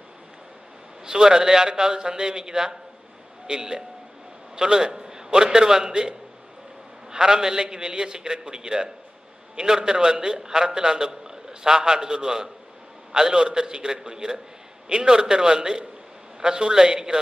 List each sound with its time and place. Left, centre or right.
1.0 s a man's voice: right